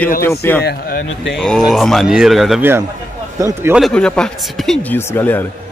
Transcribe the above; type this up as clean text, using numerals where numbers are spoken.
Não tem um tempo. É, não tem. Porra, maneiro, galera, tá vendo? Tanto, e olha que eu já participei disso, galera.